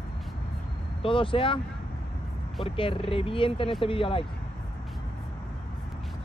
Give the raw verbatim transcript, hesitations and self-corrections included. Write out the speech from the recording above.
Todo sea porque revienten este vídeo a likes.